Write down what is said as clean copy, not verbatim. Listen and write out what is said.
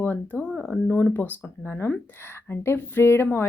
వంతు నూనె పోసుకుంటున్నాను. అంటే ఫ్రీడమ్ ఆయిల్.